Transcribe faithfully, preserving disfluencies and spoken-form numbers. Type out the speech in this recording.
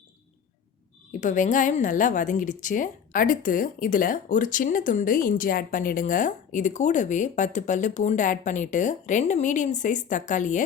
இப்போ வெங்காயம் நல்லா வதங்கிடுச்சு. அடுத்து இதில் ஒரு சின்ன துண்டு இஞ்சி ஆட் பண்ணிவிடுங்க. இது கூடவே பத்து பல்லு பூண்டு ஆட் பண்ணிவிட்டு ரெண்டு மீடியம் சைஸ் தக்காளியை.